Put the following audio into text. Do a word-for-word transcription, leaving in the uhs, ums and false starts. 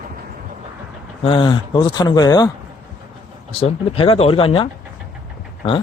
아, 여기서 타는 거예요. 우선. 근데 배가 더 어디 갔냐? 어?